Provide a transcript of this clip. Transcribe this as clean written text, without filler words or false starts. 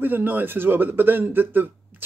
The ninth as well, but then the